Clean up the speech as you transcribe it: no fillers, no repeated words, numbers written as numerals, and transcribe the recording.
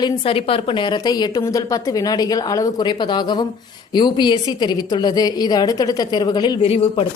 சரிபார்ப்பு நேரத்தை 8 முதல் 10 வினாடிகள் அளவு குறைப்பதாகவும் UPSC தெரிவித்துள்ளது. இது அடுத்தடுத்த தேர்வுகளில் விரிவுபடுத்தப்படும்.